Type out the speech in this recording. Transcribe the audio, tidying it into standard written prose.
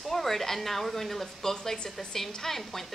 Forward, and now we're going to lift both legs at the same time. Point the